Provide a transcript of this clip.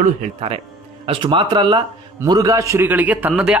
ಹೇಳ್ತಾರೆ. ಅಷ್ಟು ಮಾತ್ರ ಅಲ್ಲ, ಮುರುಘಾ ಶ್ರೀಗಳಿಗೆ ತನ್ನದೇ